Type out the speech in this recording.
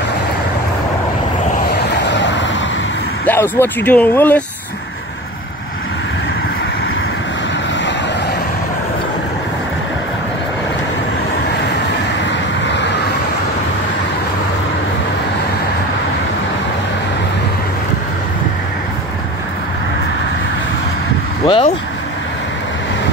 That was What You Doing, Willis. Well,